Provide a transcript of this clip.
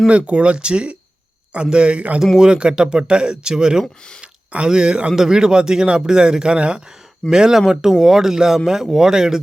குழச்சி அது மூலம் கட்டப்பட்ட சுவரும் அது அந்த வீடு பார்த்திங்கன்னா அப்படி தான் இருக்குது. ஆனால் மேலே மட்டும் ஓடு இல்லாமல் ஓடை எடுத்து.